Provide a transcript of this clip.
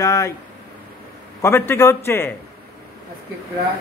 কবে থেকে হচ্ছে? আজকে প্রায়।